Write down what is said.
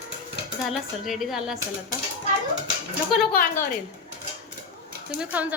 झालं असेल, रेडी झालं असेल आता. नको नको, अंगावर येईल. तुम्ही खाऊन जा.